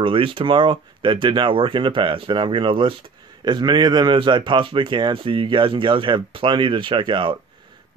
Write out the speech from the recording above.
Released tomorrow that did not work in the past, and I'm going to list as many of them as I possibly can so you guys and gals have plenty to check out.